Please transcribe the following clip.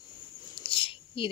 ये।